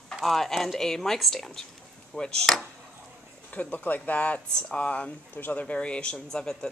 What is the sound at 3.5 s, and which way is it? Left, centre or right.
Speech, left.